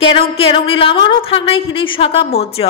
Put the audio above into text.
Kerong kerongni lamano thangnai hinui saka montri.